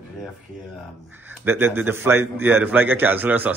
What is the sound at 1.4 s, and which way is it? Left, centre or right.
A man's voice, centre.